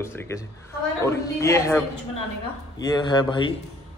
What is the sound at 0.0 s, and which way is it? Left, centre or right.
A man's voice, centre.